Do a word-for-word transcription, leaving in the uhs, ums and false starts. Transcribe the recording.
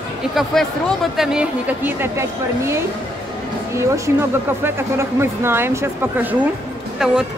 И кафе с роботами, и какие-то пять парней. И очень много кафе, которых мы знаем. Сейчас покажу. Это вот.